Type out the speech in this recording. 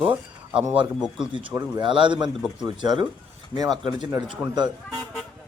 అమ్మవారికి మొక్కులు తీర్చుకోవడానికి వేలాది మంది భక్తులు వచ్చారు. మేము అక్కడి నుంచి నడుచుకుంటా.